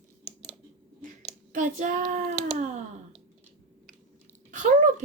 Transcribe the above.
가자. 칼로.